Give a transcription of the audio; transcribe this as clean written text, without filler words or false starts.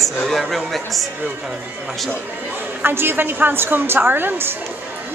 So yeah, real mix, real kind of mash up. And do you have any plans to come to Ireland?